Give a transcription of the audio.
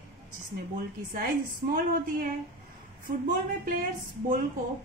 जिसमें बॉल की size small होती है। फुटबॉल में प्लेयर्स बॉल को